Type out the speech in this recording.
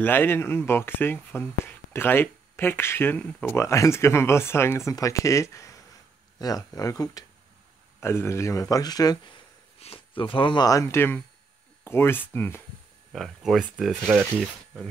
Kleinen Unboxing von drei Päckchen, wobei eins kann man was sagen, ist ein Paket. Ja, wir haben geguckt. Also natürlich haben wir Pack stellen. So, fangen wir mal an mit dem größten. Ja, größte ist relativ.